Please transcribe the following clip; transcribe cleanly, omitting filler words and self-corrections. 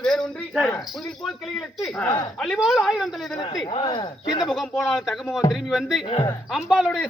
வேரூன்றி முகில் போல் கிளையிழுத்து அழிபோல் ஆயிரம் தலை தெளித்து இந்த முகம் போனால் தகமுகம் திரும்பி வந்து அம்பாளுடைய.